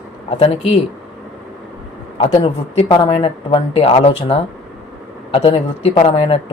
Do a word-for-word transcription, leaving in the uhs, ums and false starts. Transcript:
అతనికి అతని వృత్తిపరమైనటువంటి ఆలోచన, అతని వృత్తిపరమైన.